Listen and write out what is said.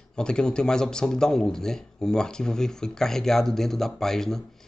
Nota que eu não tenho mais a opção de download, né? O meu arquivo foi carregado dentro da página.